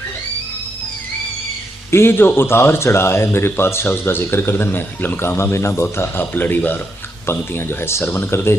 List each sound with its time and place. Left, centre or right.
1.9 s speech: left